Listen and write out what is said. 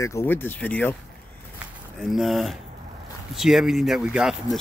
Vehicle with this video, and you see everything that we got from this.